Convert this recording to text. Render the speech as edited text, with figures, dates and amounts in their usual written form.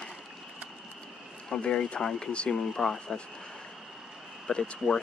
A very time-consuming process, but it's worth